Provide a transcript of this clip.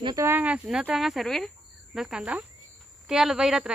¿No te van a servir los candados? Que ya los va a ir a traer.